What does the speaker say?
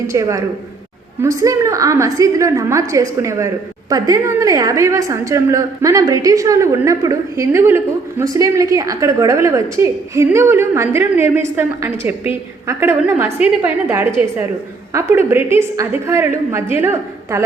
పూజించేవారు. ముస్లింలు ఆ మసీదులో నమాజ్ చేసుకునేవారు. 1850వ సంవత్సరంలో మన బ్రిటిష్ వాళ్ళు ఉన్నప్పుడు హిందువులకు ముస్లింలకి అక్కడ గొడవలు వచ్చి హిందువులు మందిరం నిర్మిస్తాం అని చెప్పి అక్కడ ఉన్న మసీదు పైన దాడి చేశారు. అప్పుడు బ్రిటిష్ అధికారులు మధ్యలో తల